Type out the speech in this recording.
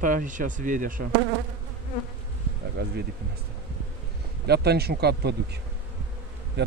Aici se vede așa. Dacă ați vede prin asta. De atâta nici nu cad păduchi. De